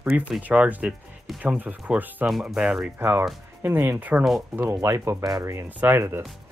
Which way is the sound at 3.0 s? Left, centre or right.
Right.